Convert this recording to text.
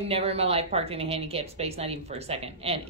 Never in my life parked in a handicapped space, not even for a second. And